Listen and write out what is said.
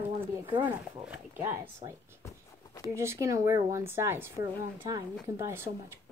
I want to be a grown-up for, I guess. Like, you're just going to wear one size for a long time. You can buy so much.